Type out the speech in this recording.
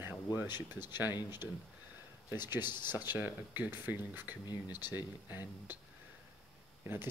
How worship has changed, and there's just such a good feeling of community. And you know,